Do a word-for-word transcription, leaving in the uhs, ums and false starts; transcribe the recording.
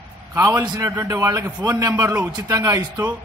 కావలసినటువంటి వాళ్ళకి ఫోన్ నెంబర్లు ఉచితంగా ఇస్తూ.